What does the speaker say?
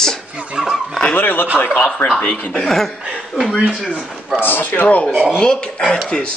They literally look like off-brand bacon, dude. Leeches. Bro, look at this.